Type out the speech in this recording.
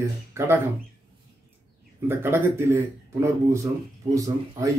கடகம், இந்த கடகத்திலே புனர்பூசம், பூசம் ஆகிய.